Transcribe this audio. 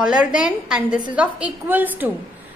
Smaller than and this is of equals to.